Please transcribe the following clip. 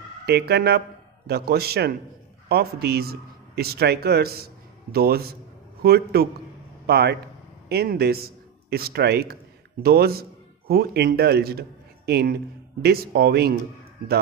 Taken up the question of these strikers, those who took part in this strike, those who indulged in disobeying the